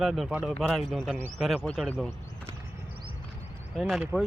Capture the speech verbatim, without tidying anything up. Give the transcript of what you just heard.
દઉં, પાડો ભરાવી દઉં, તને ઘરે પહોંચાડી દઉં. એનાથી કોઈ.